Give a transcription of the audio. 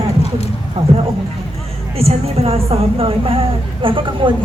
ณาธิคุณของพระองค์ค่ะ ดิฉันมีเวลาซ้อมน้อยมาก แล้วก็กังวล